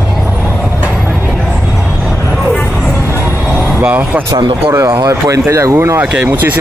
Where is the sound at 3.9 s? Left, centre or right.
Right.